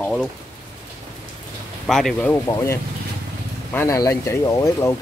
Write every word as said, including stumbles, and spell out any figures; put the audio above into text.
Bộ luôn. Ba triệu rưỡi một bộ nha. Má này lên chỉ ổ ít là ok.